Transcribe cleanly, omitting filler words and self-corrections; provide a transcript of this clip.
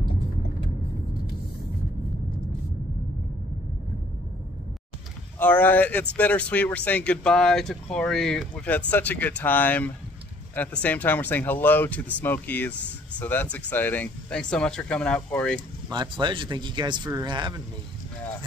All right, it's bittersweet. We're saying goodbye to Corey. We've had such a good time. And at the same time, we're saying hello to the Smokies. So that's exciting. Thanks so much for coming out, Corey. My pleasure. Thank you guys for having me. Yeah.